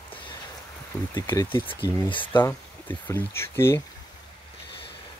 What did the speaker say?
Takový ty kritický místa, ty flíčky.